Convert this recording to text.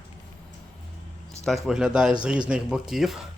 Ось так виглядає з різних боків.